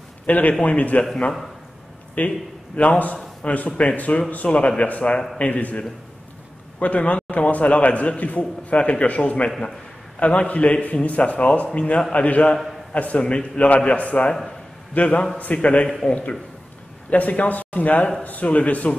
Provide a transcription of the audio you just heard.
Elle répond immédiatement et lance un seau de peinture sur leur adversaire invisible. Quatermain commence alors à dire qu'il faut faire quelque chose maintenant. Avant qu'il ait fini sa phrase, Mina a déjà assommé leur adversaire devant ses collègues honteux. La séquence finale sur le vaisseau.